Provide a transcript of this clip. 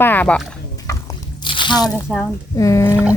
ป่าบ่ เข้าแล้วเช้า อืม